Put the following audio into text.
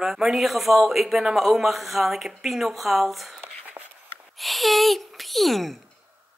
Maar in ieder geval, ik ben naar mijn oma gegaan. Ik heb Pien opgehaald. Hey Pien.